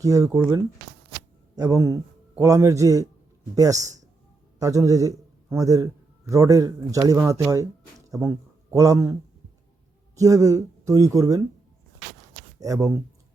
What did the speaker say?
কীভাবে করবেন এবং কলামের যে ব্যাস, তার জন্য যে আমাদের রডের জালি বানাতে হয় এবং কলাম কীভাবে তৈরি করবেন এবং।